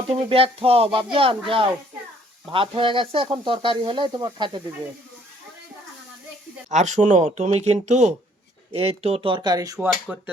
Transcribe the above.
তুমি ব্যাগ থ বাবজান, যাও, ভাত হয়ে গেছে, এখন তরকারি হলে তোমার খাইতে দিবে। আর শোনো, তুমি কিন্তু এই তো তরকারি সোয়াদ করতে।